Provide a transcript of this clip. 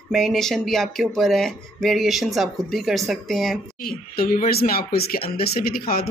Marination भी आपके ऊपर है, वेरिएशंस आप खुद भी कर सकते हैं। तो व्यूअर्स, मैं आपको इसके अंदर से भी दिखा दूँ।